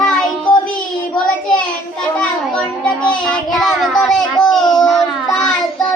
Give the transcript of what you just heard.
তাই কবি বলেছেন, কাটা কণ্টকে ঘেরা ভেতরে কোষ তার।